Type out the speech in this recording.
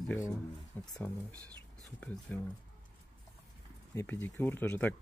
Сделала. Оксана вообще супер сделала. И педикюр тоже так.